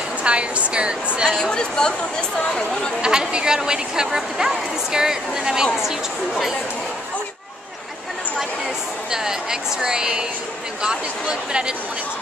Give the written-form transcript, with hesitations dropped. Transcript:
Entire skirt. So you want us both on this side or one on I had to figure out a way to cover up the back of the skirt, and then I made this huge pool. I kind of like this, the X-ray, the gothic look, but I didn't want it to